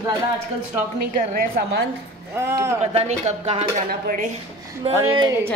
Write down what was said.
ज़्यादा आजकल स्टॉक नहीं कर रहे हैं सामान, क्योंकि पता नहीं कब कहाँ जाना पड़े। और ये मैंने।